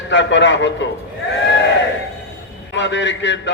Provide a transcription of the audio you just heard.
চেষ্টা করা হতো। আমাদেরকে।